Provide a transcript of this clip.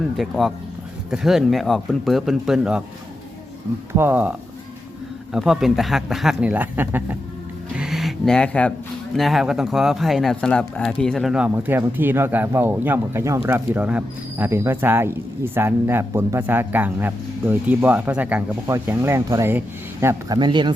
จะออกกระเทินแม่ออกเปิ้นเปิ้นเปิ้นเปิ้นออก พ่อเป็นตะฮักตะฮักนี่แหละ นะครับ ก็ต้องขออภัยนะครับสำหรับพี่สำหรับน้องบางเทื่อบางที่เนาะก็เว้ายอมก็ยอมรับอยู่ดอกนะครับเป็นภาษาอีสานนะครับปนภาษากลางนะครับ โดยที่บ่ภาษากลางก็บ่ค่อยแข็งแรงเท่าใดนะครับคันแม่นเรียนหนัง